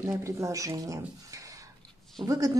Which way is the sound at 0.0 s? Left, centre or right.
Right.